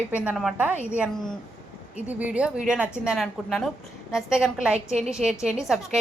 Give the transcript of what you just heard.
అయిపోయిందనమాట. ఇది వీడియో నచ్చిందని అనుకుంటున్నాను. నచ్చితే కనుక లైక్ చేయండి, షేర్ చేయండి, సబ్స్క్రైబ్.